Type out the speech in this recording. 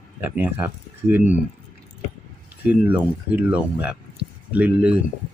แบบนี้ครับขึ้น ขึ้นลงขึ้นลงแบบ ลื่นๆ